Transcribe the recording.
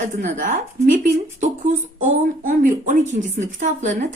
Adına da MEB'in 9, 10, 11, 12. Sınıf kitaplarını.